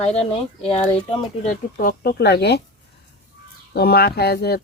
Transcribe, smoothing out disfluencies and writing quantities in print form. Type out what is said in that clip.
বাইরে নেই। আর এই টমেটোটা একটু টক টক লাগে, তো মা খায় যেহেতু।